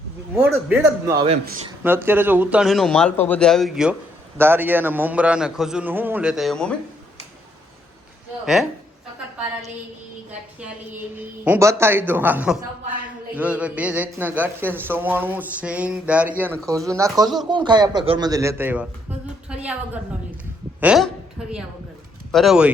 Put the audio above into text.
Mode bed જ ન આવે એમ. ને અત્યારે જો ઉતાણીનો માલ પણ બધે આવી ગયો. દારિયા અને મમરા અને ખજૂરનું હું લેતા આવ્યો મમ્મી? હે? શક્કરપારા લઈ આવી, ગાંઠિયા લઈ આવી. હું બતાવી દઉં, હાલો. સવાણું લઈ. જો ભાઈ, બે જાતના ગાંઠિયા છે, સવાણું, સિંગ, દારિયા અને ખજૂર. ના, ખજૂર કોણ ખાય? આપણા ઘરમાંથી લેતા આવ્યા. ખજૂર ઠરિયા વગરનો લીધો. હે? ઠરિયા વગર. અરે હોય.